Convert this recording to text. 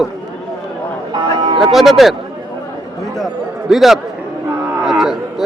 এটা কয় দাঁতের? দুই দাঁত। আচ্ছা, তো।